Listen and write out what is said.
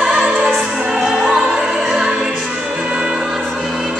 I swear I will be true.